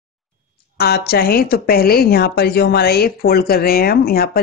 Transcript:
आप चाहें तो पहले यहाँ पर जो हमारा ये फोल्ड कर रहे हैं हम यहाँ पर।